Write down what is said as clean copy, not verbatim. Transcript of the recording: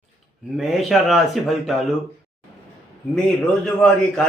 మేషరాశి ఫలితాలు. మీ రోజువారీ.